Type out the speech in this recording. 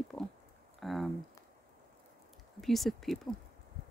Abusive people.